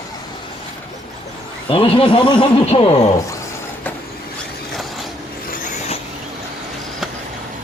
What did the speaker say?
남은 시간 4분 30초.